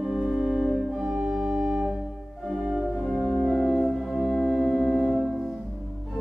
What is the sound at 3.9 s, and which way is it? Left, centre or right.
Music, centre.